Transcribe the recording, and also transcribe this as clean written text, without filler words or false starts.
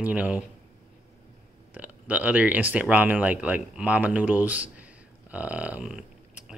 You know, the other instant ramen like Mama Noodles, like